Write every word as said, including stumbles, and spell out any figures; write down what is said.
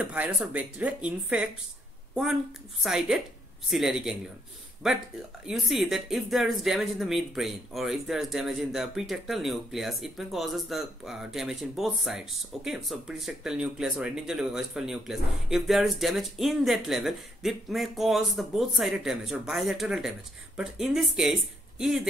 Virus or bacteria infects one-sided ciliary ganglion. But you see that if there is damage in the midbrain or if there is damage in the pretectal nucleus, it may causes the uh, damage in both sides. Okay, so pretectal nucleus or Edinger-Westphal nucleus, if there is damage in that level, it may cause the both sided damage or bilateral damage. But in this case,